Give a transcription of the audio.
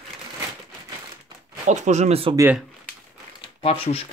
Otworzymy sobie paczuszkę.